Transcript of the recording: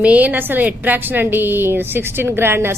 Main అసలు attraction అండి 16 grand.